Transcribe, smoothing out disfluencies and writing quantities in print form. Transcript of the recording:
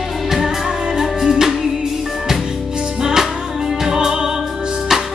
Para ti, mis manos.